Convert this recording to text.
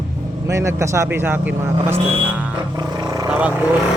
May nagkasabi sa akin, mga kamaster, na tawag doon.